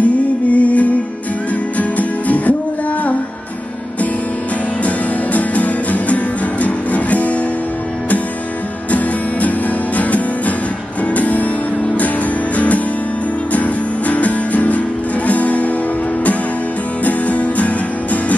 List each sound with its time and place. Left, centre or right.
0.0 s music: left
4.8 s music: left
9.9 s music: left
17.0 s music: left